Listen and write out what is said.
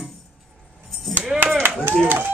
Yeah. Thank you.